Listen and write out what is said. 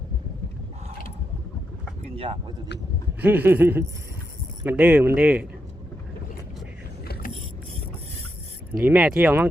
ขึ้นยากไว้ตัวนี้ มันดื้อมันดื้อ หนีแม่เที่ยวมั้ง。